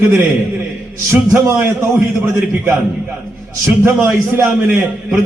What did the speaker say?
ശുദ്ധമായ തൗഹീദ് പ്രചരിപ്പിക്കാൻ, ശുദ്ധമായ ഇസ്ലാമിനെ.